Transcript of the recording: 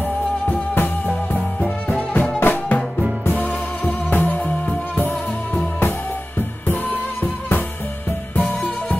(no speech)